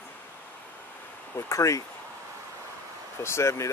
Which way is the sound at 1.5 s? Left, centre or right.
Left.